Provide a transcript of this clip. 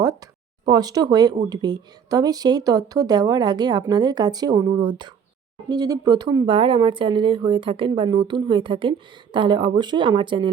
পথ স্পষ্ট হয়ে উঠবে। তবে সেই তথ্য দেওয়ার আগে আপনাদের কাছে অনুরোধ, আপনি যদি প্রথমবার আমার চ্যানেলে হয়ে থাকেন বা নতুন হয়ে থাকেন, তাহলে অবশ্যই আমার চ্যানেল।